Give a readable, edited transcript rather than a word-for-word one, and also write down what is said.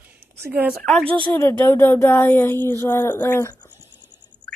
So guys, I just hit a dodo die. He's right up there.